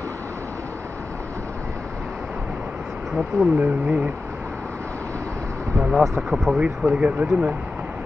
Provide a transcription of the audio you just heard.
It's a problem now, me. It'll last a couple of weeks before they get rid of me.